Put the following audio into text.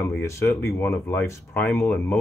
Is certainly one of life's primal and most